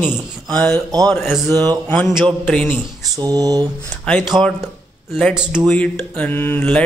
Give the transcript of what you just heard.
Or as a on-job trainee. So I thought, let's do it and